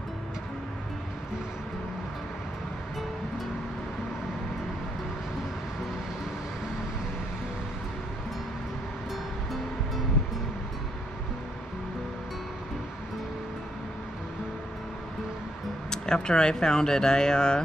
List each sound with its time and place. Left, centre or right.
15.9 s speech: centre